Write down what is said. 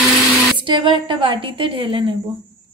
পেস্টটা এবার একটা বাটিতে ঢেলে নেব।